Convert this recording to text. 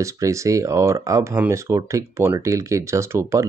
Spray से और अब हम इसको ठीक पोनीटेल के जस्ट ऊपर।